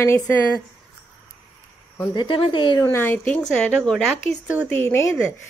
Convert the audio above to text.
අනේ සර්. හොඳටම තේරුණා. ඉතින් සර්ට ගොඩක් ස්තුතියි නේද?